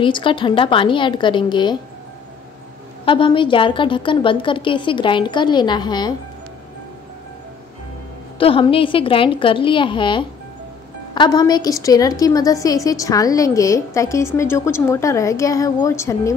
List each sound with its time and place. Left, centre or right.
0.0 s a woman's voice: centre
3.1 s a woman's voice: centre
8.4 s a woman's voice: centre